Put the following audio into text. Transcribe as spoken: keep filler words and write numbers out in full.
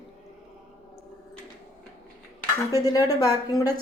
നമുക്കിതിലോട്ട് ബാക്കിയും കൂടെ.